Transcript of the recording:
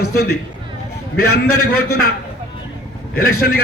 వస్తుంది. మీ అందరినీ కోరుతున్నా, ఎలక్షన్.